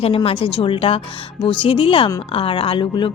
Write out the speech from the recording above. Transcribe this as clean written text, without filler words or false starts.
এখানে মাছের ঝোলটা বসিয়ে দিলাম, আর আলুগুলো।